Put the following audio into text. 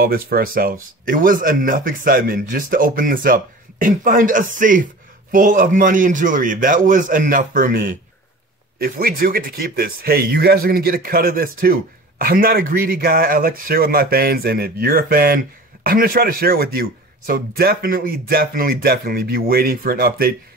All this for ourselves. It was enough excitement just to open this up and find a safe full of money and jewelry. That was enough for me. If we do get to keep this, hey, you guys are going to get a cut of this too. I'm not a greedy guy. I like to share with my fans, and if you're a fan, I'm going to try to share it with you. So definitely, definitely, definitely be waiting for an update.